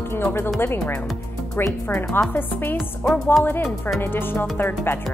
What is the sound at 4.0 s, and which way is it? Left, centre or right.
Speech, left.